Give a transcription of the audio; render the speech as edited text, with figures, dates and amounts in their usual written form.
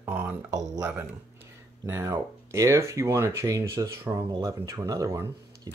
On 11. Now, if you want to change this from 11 to another one, you